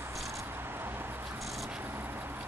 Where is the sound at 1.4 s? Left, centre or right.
Centre.